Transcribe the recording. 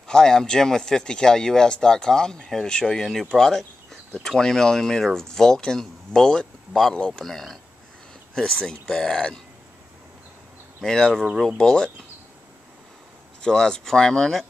Hi, I'm Jim with 50calus.com, here to show you a new product, the 20mm Vulcan Bullet Bottle Opener. This thing's bad. Made out of a real bullet. Still has primer in it.